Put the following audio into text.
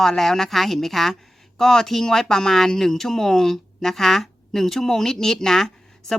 แล้วนะคะเห็นไหมคะ ก็ทิ้งไว้ประมาณ 1 ชั่วโมงนะคะ 1 ชั่วโมงนิดๆนะส